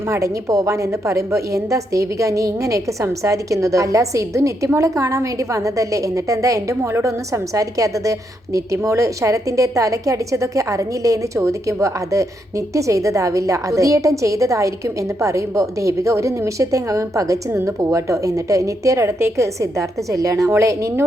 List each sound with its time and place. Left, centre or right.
0.1 s a woman's voice: right